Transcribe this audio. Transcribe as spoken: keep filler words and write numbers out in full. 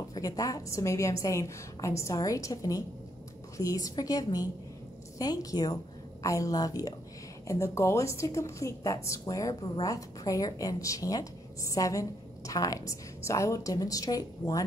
Forget that. So maybe I'm saying, I'm sorry, Tiffany. Please forgive me. Thank you. I love you. And the goal is to complete that square breath prayer and chant seven times. So I will demonstrate one.